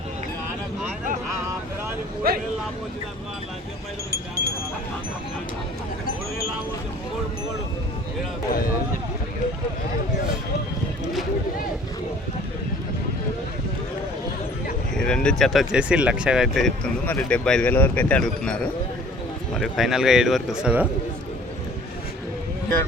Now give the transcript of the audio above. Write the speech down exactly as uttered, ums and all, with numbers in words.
ఈ రెండు జత వచ్చేసి లక్షగా అయితే చెప్తుంది. మరి డెబ్బై ఐదు వేల వరకు అయితే అడుగుతున్నారు. మరి ఫైనల్గా ఏడు వరకు వస్తుందో.